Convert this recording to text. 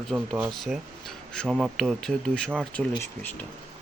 পর্যন্ত আছে, সমাপ্ত হচ্ছে 248 পৃষ্ঠা।